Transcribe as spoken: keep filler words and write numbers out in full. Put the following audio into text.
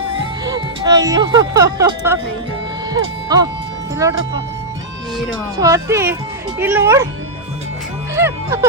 ಅಯ್ಯೋ, ಓ, ಇಲ್ಲಿ ನೋಡ್ರಪ್ಪ. ಸ್ವಾತಿ, ಇಲ್ಲಿ ನೋಡಿ.